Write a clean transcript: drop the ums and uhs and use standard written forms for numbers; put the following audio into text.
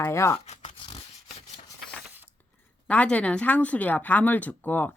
낮에는 상수리와 밤을 줍고.